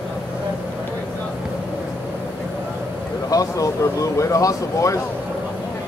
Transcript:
Way to hustle out there, Blue. Way to hustle, boys.